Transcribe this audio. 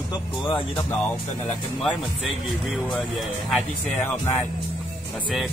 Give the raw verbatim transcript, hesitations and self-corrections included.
YouTube của Duy Tốc Độ. Kênh này là kênh mới, mình sẽ review về hai chiếc xe hôm nay là xe.